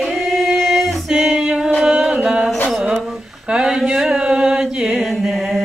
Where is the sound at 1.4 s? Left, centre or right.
Centre.